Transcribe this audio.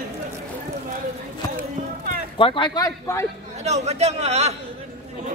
Quay quay quay quay. Đâu có chân rồi hả?